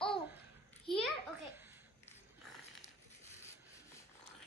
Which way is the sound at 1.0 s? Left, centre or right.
Centre.